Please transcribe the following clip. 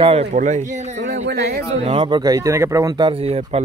Cabe por ley. Solo huele eso. No, porque ahí tiene que preguntar si es para.